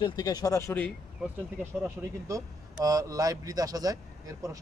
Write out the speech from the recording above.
Hostel থেকে সরাসরি কিন্তু লাইব্রেরিতে আসা যায়। এরপর।